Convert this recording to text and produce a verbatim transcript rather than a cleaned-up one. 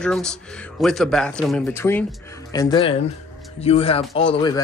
Bedrooms with a bathroom in between, and then you have all the way back.